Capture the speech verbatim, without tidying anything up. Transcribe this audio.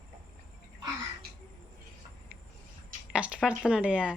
కష్టపడుతున్నాడయ్యా.